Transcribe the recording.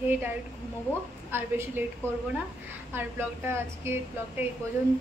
এই ডাইরেক্ট ঘুমোবো, আর বেশি লেট করবো না। আর আজকে ব্লগটা এই পর্যন্ত।